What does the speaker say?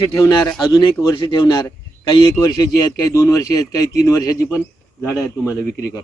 ठेवणार, अजून एक वर्ष ठेवणार. काही एक वर्षाची आहेत, काही 2 वर्ष आहेत, काही 3 वर्षाची पण झाडं आहेत तुम्हाला विक्री.